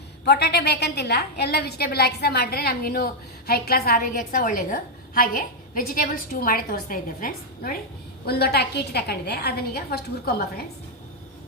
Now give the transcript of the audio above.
Potato ಬೇಕಂತಿಲ್ಲ, ಎಲ್ಲ vegetable ಹಾಕಿ ಸಹ ಮಾಡಿದ್ರೆ ನಮ್ಗೆ ಇನ್ನೂ ಹೈ ಕ್ಲಾಸ್, ಆರೋಗ್ಯಕ್ಕೆ ಸಹ ಒಳ್ಳೆಯದು. ಹಾಗೆ ವೆಜಿಟೇಬಲ್ ಸ್ಟೂ ಮಾಡಿ ತೋರಿಸ್ತಾ ಇದ್ದೆ ಫ್ರೆಂಡ್ಸ್. ನೋಡಿ, ಒಂದು ಲೋಟ ಅಕ್ಕಿ ಹಿಟ್ಟು ತಗೊಂಡಿದೆ. ಅದನ್ನೀಗ ಫಸ್ಟ್ ಹುರ್ಕೊಂಬ ಫ್ರೆಂಡ್ಸ್.